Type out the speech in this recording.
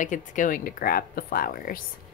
Like it's going to grab the flowers.